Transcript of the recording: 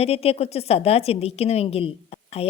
സൗന്ദര്യത്തെക്കുറിച്ച് സദാ ചിന്തിക്കുന്നുവെങ്കിൽ.